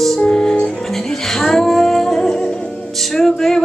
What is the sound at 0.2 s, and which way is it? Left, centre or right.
Music, centre.